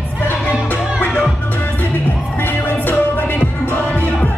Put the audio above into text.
Without no mercy, the experience over the.